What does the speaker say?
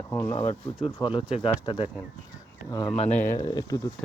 এখন আবার প্রচুর ফল হচ্ছে গাছটা দেখেন, মানে একটু দূর।